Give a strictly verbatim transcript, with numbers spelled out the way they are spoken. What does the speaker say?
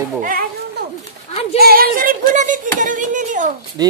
Ribu. Anjir, yang seribu nanti ditaruh ini nih, oh. Di.